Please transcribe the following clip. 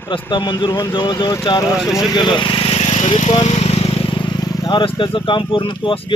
रस्ता मंजूर होऊन जवळजवळ 4 वर्ष होऊन गेलं, तरी पण ह्या रस्त्याचं काम पूर्णत्वास.